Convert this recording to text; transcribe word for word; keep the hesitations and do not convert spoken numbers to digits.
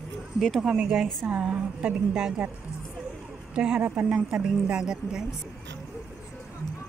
Dito kami guys sa tabing dagat. Ito yung harapan ng tabing dagat guys.